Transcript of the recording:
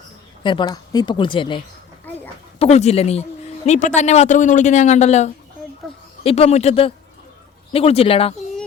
കയറിപ്പോടാ. നീ ഇപ്പൊ കുളിച്ചല്ലേ? ഇപ്പൊ കുളിച്ചില്ലേ നീ? നീ ഇപ്പൊ തന്നെ ബാത്റൂമിൽ നിന്ന് കുളിക്കുന്ന ഞാൻ കണ്ടല്ലോ. ഇപ്പൊ മുറ്റത്ത് നീ കുളിച്ചില്ലേടാ?